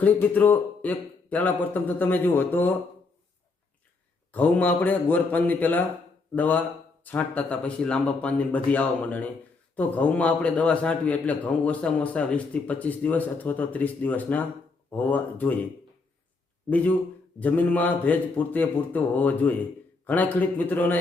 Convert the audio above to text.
ખેડૂત મિત્રો, એક પહેલાં પ્રથમ તો તમે જુઓ તો ઘઉંમાં આપણે ગોર પાનની પહેલાં દવા છાંટતા હતા, પછી લાંબા પાનની બધી આવવા માંડણી. તો ઘઉંમાં આપણે દવા છાંટવી એટલે ઘઉં ઓછામાં ઓછા 20થી 25 દિવસ અથવા તો 30 દિવસના હોવા જોઈએ. બીજું, જમીનમાં ભેજ પૂરતે પૂરતો હોવો જોઈએ. ઘણા ખેડૂત મિત્રોને.